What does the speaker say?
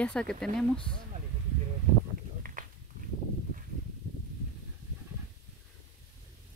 Esa que tenemos.